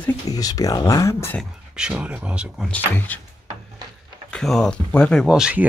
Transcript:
I think there used to be a lamb thing. I'm sure there was at one stage. God, whatever it was here.